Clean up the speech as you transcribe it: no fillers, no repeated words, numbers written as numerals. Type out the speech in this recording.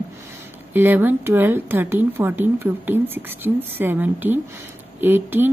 11, 12, 13, 14, 15, 16, 17, 18,